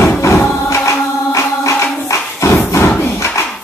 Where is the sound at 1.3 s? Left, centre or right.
Left.